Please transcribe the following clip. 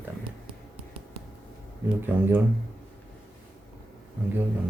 말이야. 이렇게 연결, 연결, 연결.